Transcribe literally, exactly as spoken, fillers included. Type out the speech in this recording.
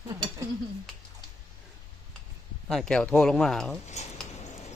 นายแก้วโทรลงมา